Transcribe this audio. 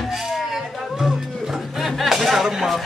Dịkara mma.